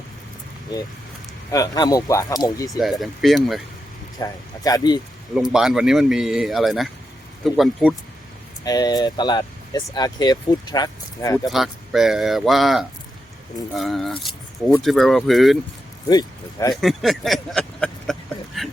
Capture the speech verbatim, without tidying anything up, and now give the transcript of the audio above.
นี่เออห้าโมงกว่าห้าโมงยี่สิบ แดดยังเปรี้ยงเลย ใช่ อากาศดี โรงพยาบาลวันนี้มันมีอะไรนะ ทุกวันพุธ เออตลาด S R K Food Truck นะ food truck แปลว่า อ่า foot ที่แปลว่าพื้น เฮ้ย ไม่ใช่